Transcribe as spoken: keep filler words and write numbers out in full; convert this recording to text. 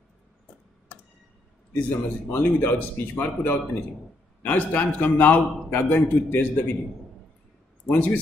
This is a message only without speech mark, without anything. Now it's time to come. Now we are going to test the video. Once you